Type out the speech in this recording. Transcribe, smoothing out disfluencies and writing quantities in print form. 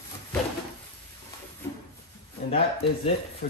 And that is it for